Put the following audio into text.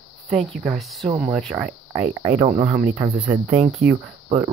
Thank you guys so much. I don't know how many times I said thank you, but